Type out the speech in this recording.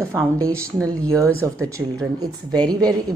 The foundational years of the children, it's very, very